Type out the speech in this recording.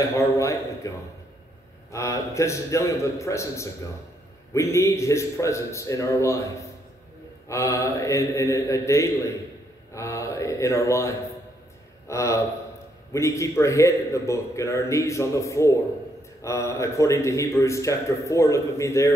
Heart right with God. Because it's dealing with the presence of God. We need His presence in our life, and daily in our life. We need to keep our head in the book and our knees on the floor. According to Hebrews chapter 4, look with me there.